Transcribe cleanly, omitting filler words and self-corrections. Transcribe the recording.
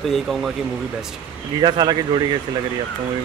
तो यही कहूँगा कि मूवी बेस्ट। जीजा साला की जोड़ी कैसी लग रही है आपको मूवी?